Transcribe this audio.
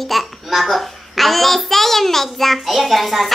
Alle 6:30. E io che ora mi sono alzato?